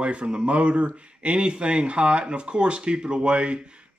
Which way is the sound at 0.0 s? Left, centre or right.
Right.